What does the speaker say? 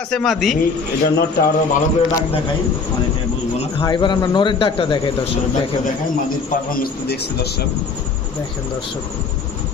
আছে মাদি। আমি এটা নটটা আরো ভালো করে ডাক দেখাই, অনেকে বুঝবো না। হ্যাঁ, এবার আমরা নরের ডাকটা দেখাই দর্শক, দেখেন। ডাকটা দেখাই, মাদির পারফরমেন্স তো দেখছি দর্শক। দেখেন দর্শক।